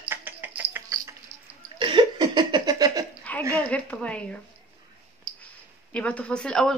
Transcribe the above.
حاجة غير طبيعية. يبقى تفاصيل أول.